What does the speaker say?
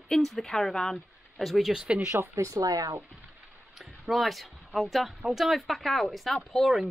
Into the caravan as we just finish off this layout. Right, I'll dive back out. It's now pouring.